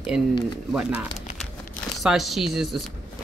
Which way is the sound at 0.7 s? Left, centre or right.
Centre.